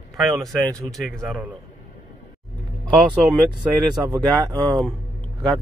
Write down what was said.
Probably on the same two tickets, I don't know. Also meant to say this, I forgot. I got